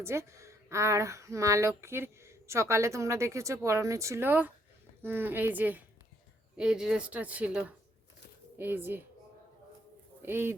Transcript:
যে আর মা লক্ষ্মীর সকালে তোমরা দেখেছো পরনে ছিল এই যে এই ড্রেসটা ছিল, এই যে এই।